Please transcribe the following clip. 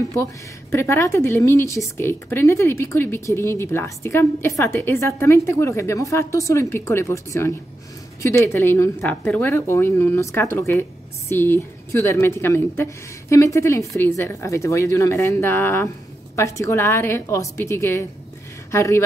Tempo, preparate delle mini cheesecake, prendete dei piccoli bicchierini di plastica e fate esattamente quello che abbiamo fatto, solo in piccole porzioni. Chiudetele in un Tupperware o in uno scatolo che si chiude ermeticamente e mettetele in freezer. Avete voglia di una merenda particolare, ospiti che arrivano.